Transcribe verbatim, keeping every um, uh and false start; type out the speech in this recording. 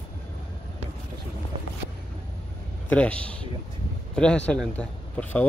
Tres. Tres excelentes, por favor.